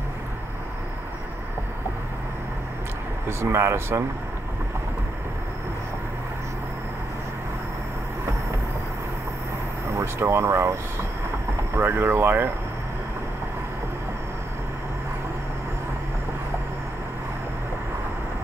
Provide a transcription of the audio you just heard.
This is Madison. And we're still on Rouse. Regular light.